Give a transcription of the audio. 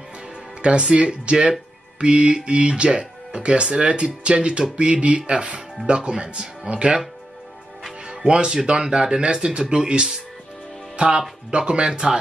You can see JPEG. Okay, select it, change it to PDF documents. Okay, once you've done that, the next thing to do is tap document type.